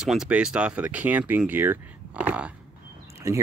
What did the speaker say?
This one's based off of the camping gear. And here.